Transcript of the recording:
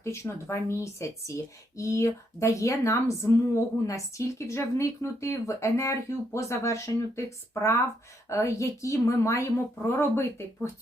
Фактично 2 місяці і дає нам змогу настільки вже вникнути в енергію по завершенню тих справ, які ми маємо проробити по